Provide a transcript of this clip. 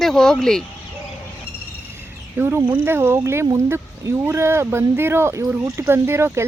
ಹೋಗಲಿ, ಇವರು ಮುಂದೆ ಹೋಗಲಿ, ಮುಂದಕ್ಕೆ ಇವ್ರು ಹುಟ್ಟಿ ಬಂದಿರೋ.